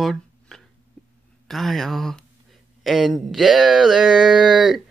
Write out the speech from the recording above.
Kyle and Jelly.